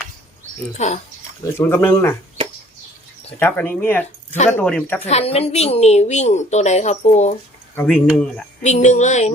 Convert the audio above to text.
ค่ะ คือ0กับ1น่ะจับกันนี่เมียศูนย์กับตัวนี่จับใส่ คันมันวิ่งนี่วิ่งตัวไหนคะปู ก็วิ่งหนึ่งนั่นแหละ วิ่งหนึ่งเลย